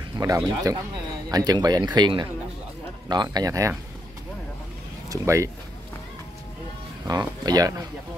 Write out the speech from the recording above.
Bắt đầu anh chuẩn bị anh khiêng nè. Đó, cả nhà thấy không? Chuẩn bị. Đó, bây giờ.